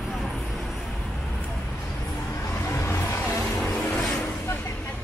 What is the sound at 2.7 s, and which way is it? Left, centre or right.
Vehicle, left.